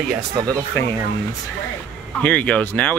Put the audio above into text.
Yes, the little fans. Here he goes. Now